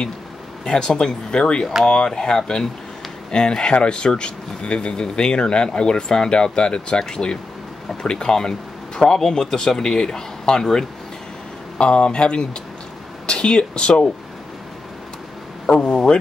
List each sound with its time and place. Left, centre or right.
0.7 s speech: left
11.8 s speech: left
15.6 s a man's voice: left